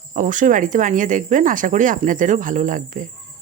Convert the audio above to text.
অবশ্যই বাড়িতে বানিয়ে দেখবেন, আশা করি আপনাদেরও ভালো লাগবে।